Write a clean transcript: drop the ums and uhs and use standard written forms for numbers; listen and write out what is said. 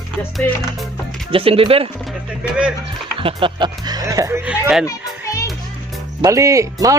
Justin Bieber. Justin Bieber. Yan. Bali, mao.